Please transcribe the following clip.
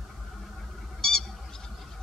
(no speech)